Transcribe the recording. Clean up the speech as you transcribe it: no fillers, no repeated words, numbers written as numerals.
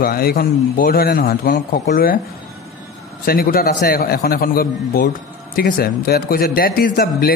এইখন বৰ্ড হয়নে নহয়? তোমালোক সকলোৰে শ্ৰেণীকোঠাত আছে এখন এখনকৈ বৰ্ড, ঠিক আছে? তো ইয়াত কৈছে, "That is the black"